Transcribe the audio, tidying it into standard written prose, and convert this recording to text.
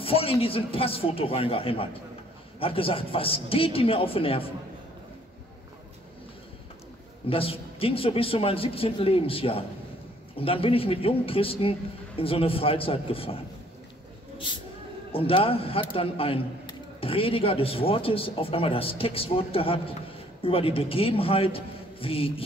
Voll in diesen Passfoto reingehämmert. Hat gesagt, was geht die mir auf die Nerven? Und das ging so bis zu meinem 17. Lebensjahr. Und dann bin ich mit jungen Christen in so eine Freizeit gefahren. Und da hat dann ein Prediger des Wortes auf einmal das Textwort gehabt über die Begebenheit, wie